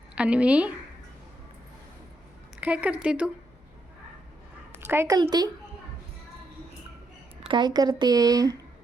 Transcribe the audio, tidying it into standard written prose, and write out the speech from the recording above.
अन्वी, काय करते तू? काय करते? काय करते?